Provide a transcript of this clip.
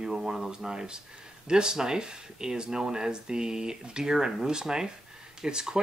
On one of those knives. This knife is known as the deer and moose knife. It's quite